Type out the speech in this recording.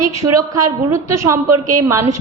সুরক্ষার গুরুত্ব সম্পর্কে মানুষ।